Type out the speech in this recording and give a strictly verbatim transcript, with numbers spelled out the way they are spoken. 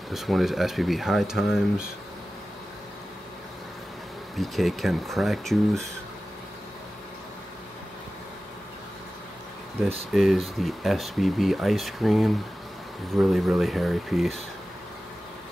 This one is S B B High Times. B K Chem Crack Juice. This is the S B B Ice Cream. Really, really hairy piece.